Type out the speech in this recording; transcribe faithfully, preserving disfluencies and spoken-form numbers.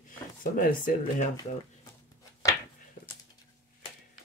Somebody's selling the house though.